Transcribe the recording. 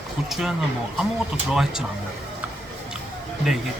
고추에는 뭐 아무것도 들어가 있진 않아요. 근데 이게